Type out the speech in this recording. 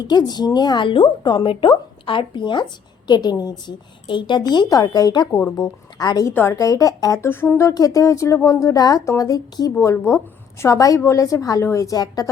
এদিকে ঝিঙে, আলু, টমেটো আর পেঁয়াজ কেটে নিয়েছি, এইটা দিয়েই তরকারিটা করব। আর এই তরকারিটা এত সুন্দর খেতে হয়েছিল বন্ধুরা, তোমাদের কি বলবো, সবাই বলেছে ভালো হয়েছে। একটা।